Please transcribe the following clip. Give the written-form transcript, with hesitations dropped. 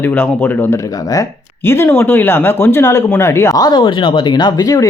பதிவுகளாகவும் போட்டுட்டு வந்துட்டு இருக்காங்க. இதுன்னு மட்டும் இல்லாம கொஞ்ச நாளுக்கு முன்னாடி ஆதவ் அர்ஜுனா பார்த்தீங்கன்னா விஜயுடைய